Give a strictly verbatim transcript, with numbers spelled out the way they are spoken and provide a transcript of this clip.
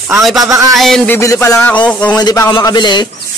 Ang ipapakain, bibili pa lang ako kung hindi pa ako makabili.